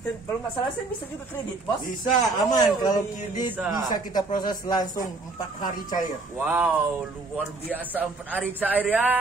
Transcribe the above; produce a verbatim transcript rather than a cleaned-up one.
Kalau nggak salah saya bisa juga kredit, Bos. Bisa, aman. Oh, Kalau kredit bisa. Bisa kita proses langsung empat hari cair. Wow, luar biasa, empat hari cair ya.